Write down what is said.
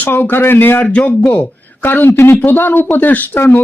সহকারে নেয়ার যোগ্য, কারণ তিনি প্রধান উপদেষ্টা।